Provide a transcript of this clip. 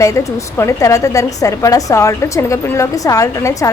అయితే చూసుకోండి. తర్వాత దానికి సరిపడా సాల్ట్, శనగపిండిలోకి సాల్ట్ అనేది చాలా.